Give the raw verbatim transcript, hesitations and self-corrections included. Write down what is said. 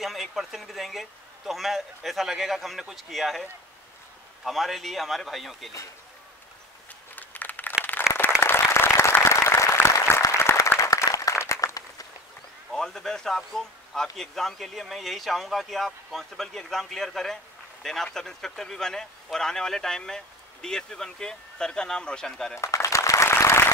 हम एक परसेंट भी देंगे तो हमें ऐसा लगेगा कि हमने कुछ किया है हमारे लिए, हमारे भाइयों के लिए। All the best आपको आपकी एग्ज़ाम के लिए। मैं यही चाहूँगा कि आप कांस्टेबल की एग्ज़ाम क्लियर करें, then आप सब इंस्पेक्टर भी बने और आने वाले टाइम में D S P बन के सर का नाम रोशन करें।